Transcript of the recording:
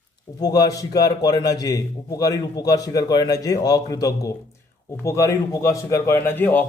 উপকার স্বীকার করে না যে, উপকারীর উপকার স্বীকার করে না যে অকৃতজ্ঞ। উপকারীর উপকার স্বীকার করে না যে।